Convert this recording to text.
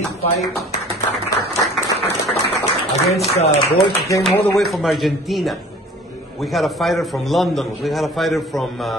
Fight against boys who came all the way from Argentina. We had a fighter from London. We had a fighter from